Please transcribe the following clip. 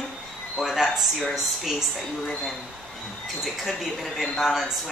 Or that's your space that you live in. Because it could be a bit of imbalance.